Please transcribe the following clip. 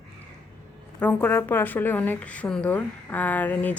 রং করার পর আসলে অনেক সুন্দর। আর নিজে।